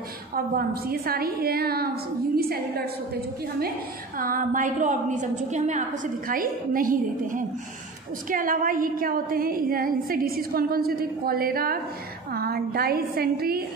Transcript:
और वर्म्स, ये सारी यूनिसेलुलर्स होते हैं जो कि हमें माइक्रो ऑर्गेनिज्म जो कि हमें आंखों से दिखाई नहीं देते हैं। उसके अलावा ये क्या होते हैं, इनसे डिसीज़ कौन कौन सी होती है, कॉलेरा, डाइसेंट्री।